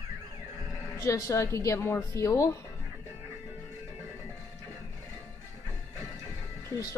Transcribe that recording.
Just so I could get more fuel. 2